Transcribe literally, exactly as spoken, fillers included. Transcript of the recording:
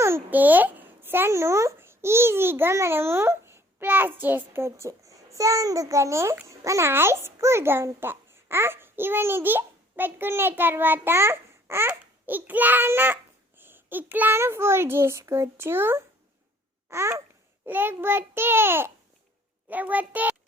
ఉంటే సన్ను ఈజీగా మనము ప్లాస్ చేసుకోవచ్చు. సో అందుకనే మన ఐస్ కూల్గా ఉంటాయి. ఆ, ఇవన్నీ పెట్టుకున్న తర్వాత ఆ, ఇట్లాన ఇట్లాన ఫోల్డ్ చేసుకోవచ్చు. ఆ, లేకపోతే లేకపోతే.